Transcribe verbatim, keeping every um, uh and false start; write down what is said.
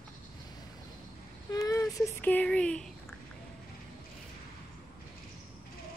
Ah, so scary.